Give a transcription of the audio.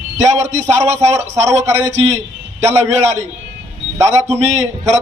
त्यावरती सारवा सारव करण्याची त्यांना वेळ आली. दादा, तुम्ही खरं.